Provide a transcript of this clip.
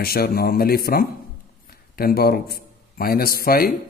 Measure normally from 10 power minus 5.